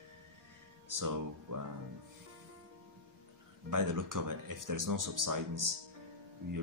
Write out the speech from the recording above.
So by the look of it, if there's no subsidence, we